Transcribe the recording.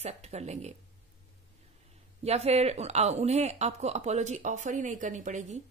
Accept कर लेंगे, या फिर उन्हें आपको अपोलॉजी ऑफर ही नहीं करनी पड़ेगी।